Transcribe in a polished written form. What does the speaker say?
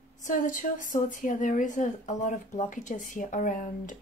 So the Two of Swords here, there is a lot of blockages here around